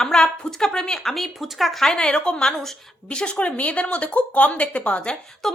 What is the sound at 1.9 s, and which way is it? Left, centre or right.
Speech, centre.